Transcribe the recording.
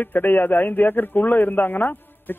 கிடையாது. 5 ஏக்கருக்குள்ள இருந்தாங்கன்னா.